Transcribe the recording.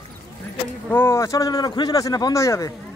ও চলো চলো চলো, ঘুরে চলে আসি না, বন্ধ হয়ে যাবে।